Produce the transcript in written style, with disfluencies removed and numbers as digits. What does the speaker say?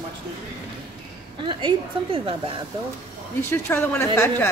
8 something's not bad though. You should try the one at Fat Jack.